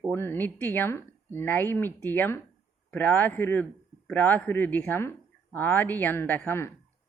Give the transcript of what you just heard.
நித்தியம், நைமித்தியம், பிராகிருதிகம், ஆதியந்தகம்.